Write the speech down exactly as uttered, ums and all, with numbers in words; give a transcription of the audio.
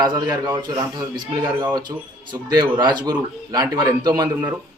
ఆజాద్ గారు కావచ్చు, రాంప్రసాద్ బిస్మిల్ గారు కావచ్చు, సుఖ్దేవ్, రాజ్గురు లాంటి వారు ఎంతోమంది ఉన్నారు.